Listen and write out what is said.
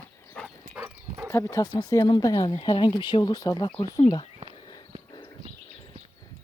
Tabi tasması yanımda yani. Herhangi bir şey olursa Allah korusun da.